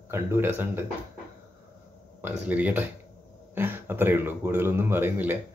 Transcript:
കണ്ടു, രസമുണ്ട്, മനസ്സിലിരിക്കട്ടെ, അത്രയേ ഉള്ളൂ, കൂടുതലൊന്നും പറയുന്നില്ല.